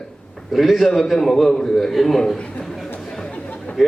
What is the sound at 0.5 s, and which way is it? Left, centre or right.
A man's voice, centre.